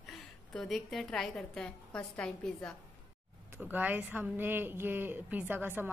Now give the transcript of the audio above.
तो देखते हैं, ट्राई करते हैं first time pizza. तो गाइस हमने ये पिज़्ज़ा का सामान।